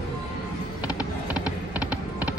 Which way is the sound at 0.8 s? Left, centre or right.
Centre.